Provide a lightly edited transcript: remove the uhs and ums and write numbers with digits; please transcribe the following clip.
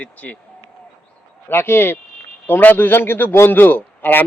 দিচ্ছি। রাকিব, তোমরা দুইজন কিন্তু বন্ধু, আর আমি।